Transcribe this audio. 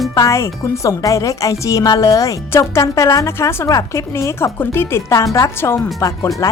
ไป คุณส่ง direct IG มาเลย จบกันไปแล้วนะคะสำหรับคลิปนี้ขอบคุณที่ติดตามรับชม ฝากกดไลค์